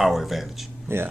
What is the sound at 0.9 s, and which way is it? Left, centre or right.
Speech, right.